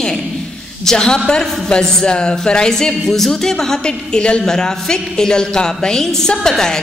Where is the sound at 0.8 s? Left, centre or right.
Centre.